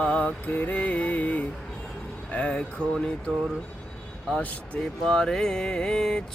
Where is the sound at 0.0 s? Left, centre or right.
Left.